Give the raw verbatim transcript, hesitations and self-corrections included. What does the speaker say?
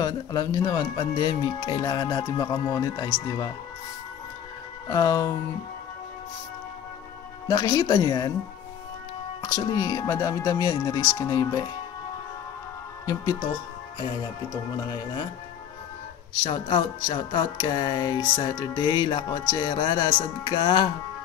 Alam niyo naman, pandemic, kailangan natin makamonetize, di ba? Um, nakikita niyo yan? Actually, madami-dami yan. In-erase ko na iba eh. Yung pito. Ayan, yan, pito muna ngayon, ha? Shout out, shout out kay Saturday Lacochera. Nasaan ka?